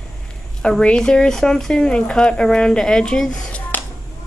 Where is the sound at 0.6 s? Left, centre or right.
Centre.